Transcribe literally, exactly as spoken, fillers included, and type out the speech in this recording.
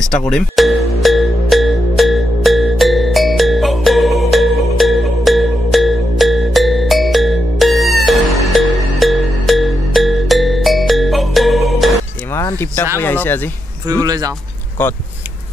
চেষ্টা কৰিম। ইমান টিপটাপ হৈ আহিছে আজি। ফুৰিবলৈ যাওঁ। ক'ত?